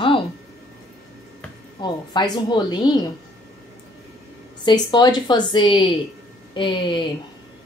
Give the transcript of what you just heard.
Ó, faz um rolinho. Vocês podem fazer.